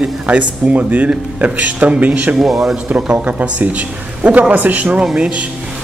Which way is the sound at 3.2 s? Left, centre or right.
Right.